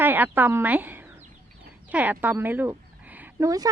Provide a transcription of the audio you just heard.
ช่อะตอมไหม ใช่อะตอมไหมลูก หนูใช่